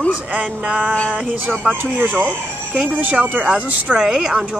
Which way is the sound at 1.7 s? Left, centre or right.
Right.